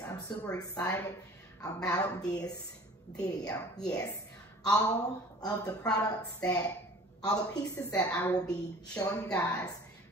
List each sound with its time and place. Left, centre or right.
0.0 s a woman's voice: centre
5.4 s a woman's voice: centre
5.8 s a woman's voice: centre
6.0 s a woman's voice: centre
9.0 s a woman's voice: centre